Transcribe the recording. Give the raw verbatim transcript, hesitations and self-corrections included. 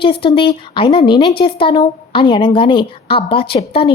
చేస్తుంది? అయినా నేనేం చేస్తాను అని అనగానే, అబ్బా చెప్తాను.